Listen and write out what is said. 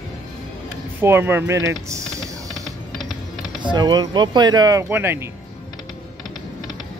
4 more minutes. So we'll play the 190.